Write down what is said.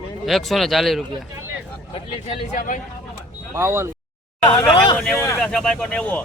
140 રૂપિયા. કેટલી થેલી છે ભાઈ? 52. 90 રૂપિયા છે ભાઈ, 90.